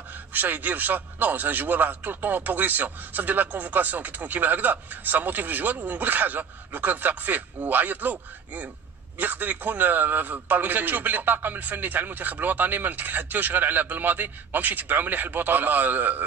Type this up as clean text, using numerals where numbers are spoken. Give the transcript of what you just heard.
واش يدير واش non، c'est un joueur راه tout le temps en progression. ça veut dire la convocation كي تكون كيما هكذا ça motive le joueur. ونقول لك حاجة، لو كان ثاق فيه وعيط له يقدر يكون. وانت تشوف باللي الطاقم الفني تاع المنتخب الوطني ما نتحدثوش غير على بلماضي، ماهمش يتبعوا مليح البطولة.